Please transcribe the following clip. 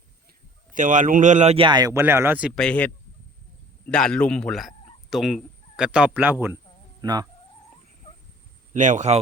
แต่ว่าลุงเลินลาวย้ายออกไปแล้ว ลาวสิไปเฮ็ดด้านลุ่มพุ้นล่ะ ตรงกระต๊อบลาวพุ้นเนาะ แล้วเขา